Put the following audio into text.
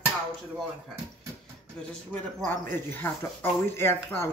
Flour to the rolling pin. Because this is where the problem is. You have to always add flour.